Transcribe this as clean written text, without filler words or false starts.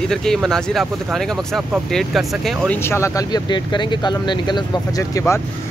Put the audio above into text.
इधर के ये मनाजिर आपको दिखाने का मकसद आपको अपडेट कर सकें और इंशाल्लाह कल भी अपडेट करेंगे। कल हमने निकलना सुबह फजर के बाद।